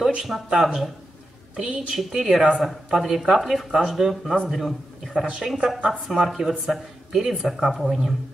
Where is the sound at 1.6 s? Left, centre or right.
Centre.